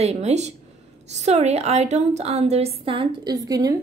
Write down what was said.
Sorry, I don't understand. Üzgünüm.